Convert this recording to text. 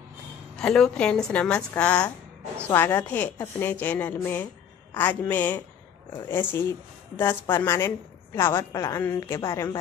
Hello friends, नमस्कार, स्वागत है अपने चैनल में। आज मैं ऐसी 10 permanent flower plant के बारे में।